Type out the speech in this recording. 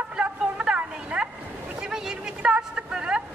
Platformu Derneği'ne 2022'de açtıkları